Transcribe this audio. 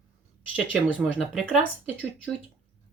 Ще чимось можна прикрасити чуть-чуть.